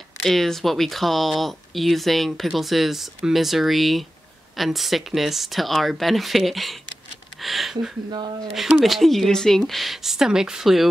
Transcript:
Is what we call using Pickles' misery and sickness to our benefit. With using stomach flu.